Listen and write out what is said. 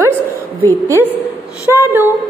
With his shadow.